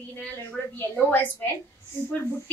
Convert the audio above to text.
Green and a little bit of yellow as well. ऊपर.